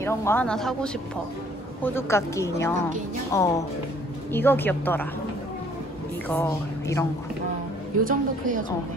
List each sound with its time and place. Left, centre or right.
0.0 s a woman's voice: centre
6.2 s speech: centre
8.0 s a woman's voice: right